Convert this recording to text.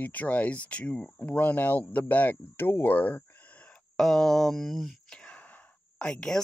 Tries to run out the back door. I guess.